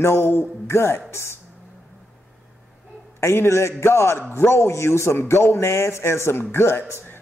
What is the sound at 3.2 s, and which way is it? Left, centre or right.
A man's voice, left.